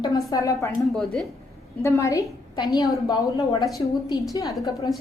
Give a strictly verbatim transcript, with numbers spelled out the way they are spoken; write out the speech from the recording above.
முட்டை மசாலா பண்ணும்போது இந்த மாதிரி தனியாக ஒரு பவுலில் உடச்சி ஊற்றிட்டு அதுக்கப்புறம்.